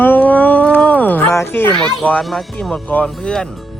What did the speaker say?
มากี้หมดก่อน มากี้หมดก่อนเพื่อน